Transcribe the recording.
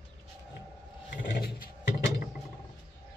(no speech)